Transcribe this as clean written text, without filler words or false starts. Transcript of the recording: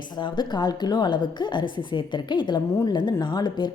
அதாவது 1/4 கிலோ அளவுக்கு அரிசி சேர்த்துருக்கேன். இதில் 3லேருந்து 4 பேர்.